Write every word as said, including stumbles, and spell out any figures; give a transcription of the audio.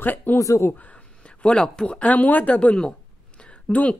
Près onze euros. Voilà, pour un mois d'abonnement. Donc,